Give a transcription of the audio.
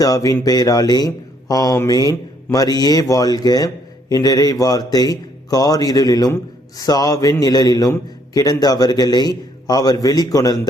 பிதாவின் பெயராலே ஆமேன். மரியே வாழ்க. என்ற வார்த்தை. காரிருளிலும் சாவின் நிழலிலும் கிடந்த அவர்களை அவர் வெளிக்கொணர்ந்தார்.